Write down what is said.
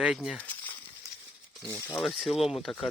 Середня. От, але в цілому така.